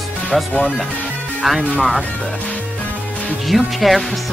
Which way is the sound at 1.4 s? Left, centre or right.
Centre.